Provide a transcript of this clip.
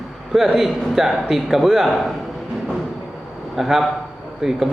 เพื่อที่จะติดกระเบื้อง นะครับติดกระเบื้อง